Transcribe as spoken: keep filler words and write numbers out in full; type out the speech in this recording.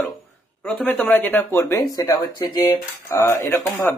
প্রথমে তোমরা যেটা করবে সেটা হচ্ছে যে এরকম ভাবে।